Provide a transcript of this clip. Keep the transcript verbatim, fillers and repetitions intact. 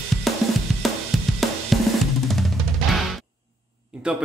Então,